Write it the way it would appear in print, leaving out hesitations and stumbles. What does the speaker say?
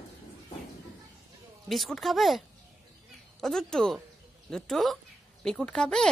Biscuit খাবে? ও দুট্টু, দুট্টু biscuit খাবে?